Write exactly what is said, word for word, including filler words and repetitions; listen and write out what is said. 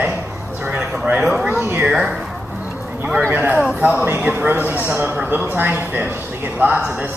So we're gonna come right over here, and you are gonna help me give Rosie some of her little tiny fish. They get lots of this.